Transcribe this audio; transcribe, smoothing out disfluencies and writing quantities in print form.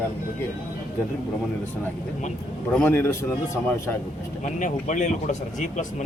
ಬಗ್ಗೆ ಜನರಿಗೆ ಭ್ರಮ ನಿರಸನ ಆಗಿದೆ. ಭ್ರಮ ನಿರಸನದ ಸಮಾವೇಶ ಆಗಬೇಕಷ್ಟೇ. ಮೊನ್ನೆ ಹುಬ್ಬಳ್ಳಿಯಲ್ಲೂ ಕೂಡ ಸರ್, G+.